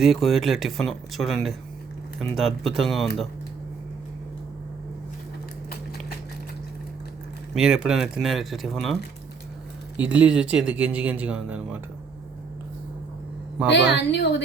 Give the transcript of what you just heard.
ఇది కువైట్లో టిఫిన్ చూడండి ఎంత అద్భుతంగా ఉందో. మీరు ఎప్పుడైనా తిన్నారా టిఫిన్? ఇడ్లీ వచ్చి ఎంత గంజి గంజిగా ఉందన్నమాట. మా అన్నీ.